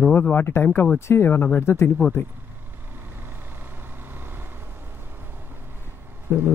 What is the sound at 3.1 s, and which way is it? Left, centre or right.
Vehicle, right.